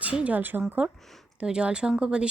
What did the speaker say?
জলশঙ্খর। তো জলশঙ্খ।